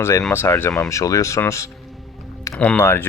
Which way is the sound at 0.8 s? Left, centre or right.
Left.